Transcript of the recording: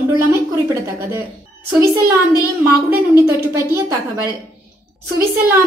கொண்டுள்ளமை குறிப்பிடத்தக்கது. சுவிட்சர்லாந்தில் மகுட நுண்ணி தொற்று பற்றிய தகவல். சுவிட்சர்லாந்து.